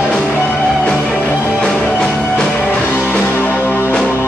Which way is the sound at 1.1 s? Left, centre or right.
Left.